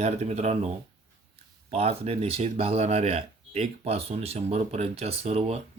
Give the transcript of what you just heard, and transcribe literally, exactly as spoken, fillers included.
विद्यार्थी मित्रांनो, पाचने निषेध भाग जाणाऱ्या एकपासून शंभरपर्यंतच्या सर्व.